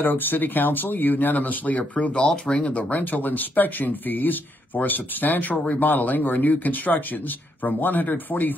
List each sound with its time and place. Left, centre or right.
0.0 s speech: left